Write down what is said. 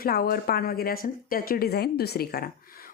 Flower पान वगैरे असेल त्याची डिझाईन दुसरी करा.